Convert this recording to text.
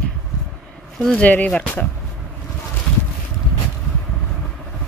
Full zari work.